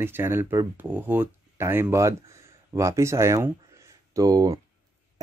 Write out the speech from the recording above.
इस चैनल पर बहुत टाइम बाद वापस आया हूँ। तो।